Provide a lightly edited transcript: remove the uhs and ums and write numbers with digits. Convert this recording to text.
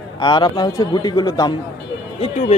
আর আপনার হচ্ছে গুটিগুলোর দাম একটু।